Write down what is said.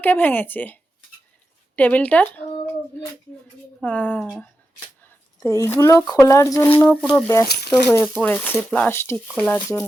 কে ভেঙেছে টেবিলটার? হ্যাঁ, তো এইগুলো খোলার জন্য পুরো ব্যস্ত হয়ে পড়েছে, প্লাস্টিক খোলার জন্য।